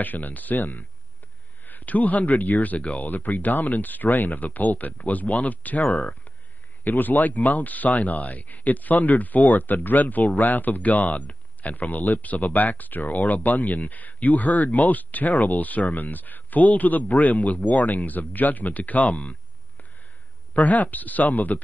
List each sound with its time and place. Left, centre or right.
0.0 s speech: left
6.8 s speech: left
20.5 s speech: left